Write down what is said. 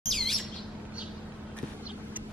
(no speech)